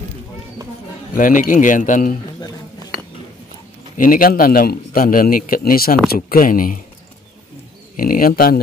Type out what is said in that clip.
Lah niki nggih enten. Ini kan tanda tanda nisan juga ini. Ini kan tanda.